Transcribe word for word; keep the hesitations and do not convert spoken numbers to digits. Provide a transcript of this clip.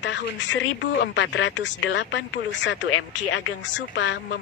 Tahun seribu empat ratus delapan puluh satu M Ki Ageng Supa.